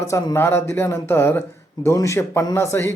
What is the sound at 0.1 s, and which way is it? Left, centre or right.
Speech, left.